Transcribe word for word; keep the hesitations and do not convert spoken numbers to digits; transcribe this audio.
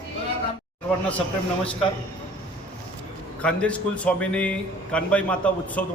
सर्वांना सप्रेम नमस्कार. खानदेश कुल स्वामिनी कानबाई माता उत्सव.